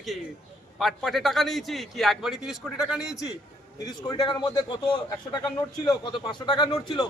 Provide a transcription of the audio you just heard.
কি পাট পাটে টাকা নিয়েছি কি একবারই 30 কোটি টাকা নিয়েছি? 30 কোটি টাকার মধ্যে কত 100 টাকার নোট ছিল, কত 500 টাকার নোট ছিল?